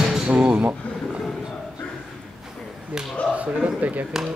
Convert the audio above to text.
おお、うまっ。でもそれだったら逆に。